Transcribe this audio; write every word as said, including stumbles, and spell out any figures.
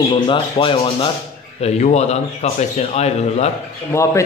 Olduğunda bu hayvanlar yuvadan, kafesten ayrılırlar. Muhabbet.